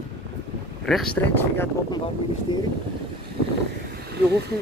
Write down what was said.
Rechtstreeks via het Openbaar Ministerie. Je hoeft niet.